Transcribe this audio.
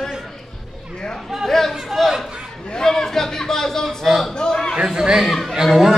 Yeah, it was close. He almost got beat by his own son. Here's the name and the word.